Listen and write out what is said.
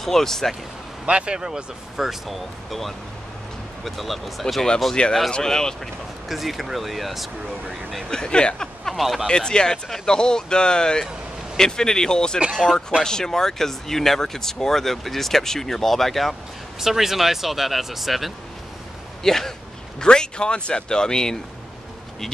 Close second. My favorite was the first hole, the one with the levels. With the levels, yeah, that was cool. That was pretty fun. Because you can really screw over your neighbor. Yeah. I'm all about that. Yeah, it's the infinity hole said par question mark because you never could score. They just kept shooting your ball back out. For some reason, I saw that as a 7. Yeah. Great concept, though. I mean, you